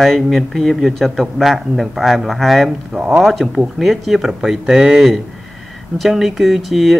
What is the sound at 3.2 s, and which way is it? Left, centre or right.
Speech, centre.